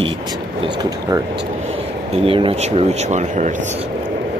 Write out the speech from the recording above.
That could hurt, and you're not sure which one hurts.